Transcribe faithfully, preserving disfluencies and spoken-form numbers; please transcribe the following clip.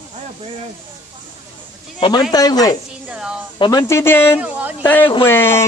我们待会，我们今天待会。